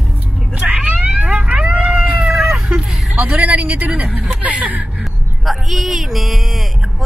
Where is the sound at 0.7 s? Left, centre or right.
Right.